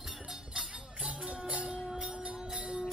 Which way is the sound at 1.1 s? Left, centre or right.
Right.